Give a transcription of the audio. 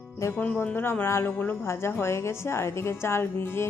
দেখুন বন্ধুরা, আমার আলুগুলো ভাজা হয়ে গেছে। আর এদিকে চাল ভিজিয়ে